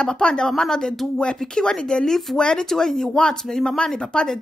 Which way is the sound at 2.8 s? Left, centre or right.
Centre.